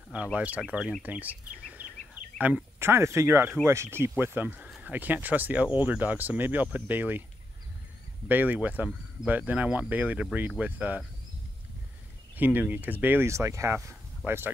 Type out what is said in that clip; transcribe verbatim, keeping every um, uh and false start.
Uh, Livestock Guardian thinks. I'm trying to figure out who I should keep with them. I can't trust the older dogs, so maybe I'll put Bailey, Bailey with them. But then I want Bailey to breed with uh, Hindungi, because Bailey's like half Livestock.